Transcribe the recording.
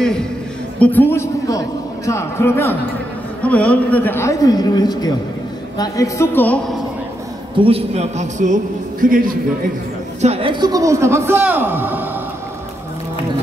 뭐 보고 싶은 거. 자, 그러면 한번 여러분들한테 아이돌 이름을 해줄게요. 나 엑소 거 보고 싶으면 박수 크게 해주시면 돼요. 자, 엑소 거 보고 싶다. 박수!